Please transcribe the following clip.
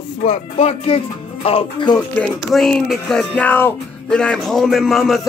Sweat buckets, I'll cook and clean because now that I'm home in Mama's